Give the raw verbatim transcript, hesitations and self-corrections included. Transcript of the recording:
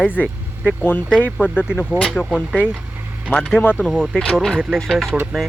पाहिजे ते कोणत्याही पद्धतीनं हो किंवा कोणत्याही माध्यमातून हो, ते करून घेतल्याशिवाय सोडत नाही.